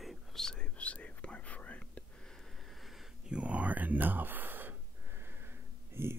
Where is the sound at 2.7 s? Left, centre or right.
Centre.